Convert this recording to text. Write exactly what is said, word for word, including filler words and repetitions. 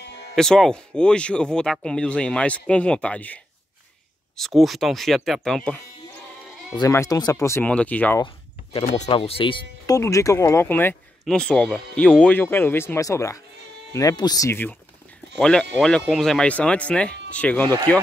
Pessoal, hoje eu vou dar comida aos animais com vontade. Os cochos estão cheios até a tampa. Os animais estão se aproximando aqui já, ó. Quero mostrar a vocês. Todo dia que eu coloco, né, não sobra. E hoje eu quero ver se não vai sobrar. Não é possível. Olha, olha como os animais antes, né? Chegando aqui, ó.